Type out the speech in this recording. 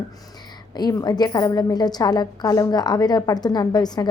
ఈ మధ్యకాలంలో మీలో చాలా కాలంగా ఆవిర పడుతున్న అనుభవిస్తున్న.